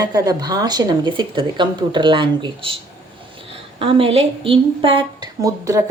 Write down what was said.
ಗಣಕದ ಭಾಷೆ ನಮಗೆ ಸಿಗ್ತದೆ, ಕಂಪ್ಯೂಟರ್ ಲ್ಯಾಂಗ್ವೇಜ್. ಆಮೇಲೆ ಇಂಪ್ಯಾಕ್ಟ್ ಮುದ್ರಕ.